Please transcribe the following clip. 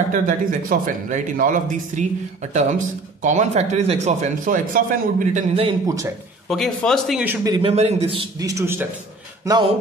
Factor, that is x of n, right? In all of these three terms, common factor is x of n. So x of n would be written in the input side. Okay, first thing you should be remembering these two steps. Now